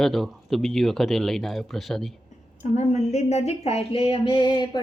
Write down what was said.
હતો તો બીજી વખતે લઈને આવ્યો પ્રસાદી. અમારે મંદિર નજીક થાય એટલે અમે.